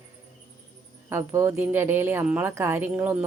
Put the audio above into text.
അപ്പോൾ ഇതിന്റെ ഇടയിൽ നമ്മളെ കാര്യങ്ങളൊന്നും.